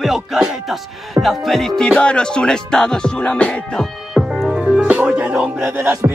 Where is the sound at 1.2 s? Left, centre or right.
Centre.